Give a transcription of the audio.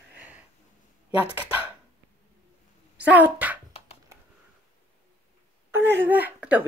Jatketaan. Saa ottaa. Ole hyvä. Kato.